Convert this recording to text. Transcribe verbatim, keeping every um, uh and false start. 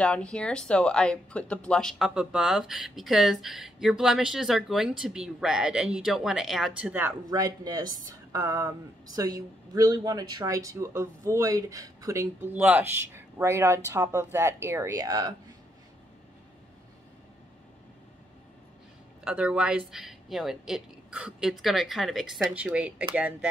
Down here, so I put the blush up above because your blemishes are going to be red and you don't want to add to that redness. Um, so you really want to try to avoid putting blush right on top of that area. Otherwise, you know, it, it it's gonna kind of accentuate again that.